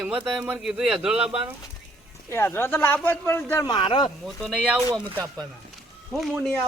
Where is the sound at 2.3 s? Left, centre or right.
Left.